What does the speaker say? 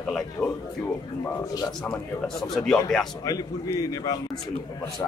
लागि हो, त्यो एउटा सामान्य एउटा संसदीय अभ्यास हो। अहिले पूर्वी नेपालमा हुनुपर्छ।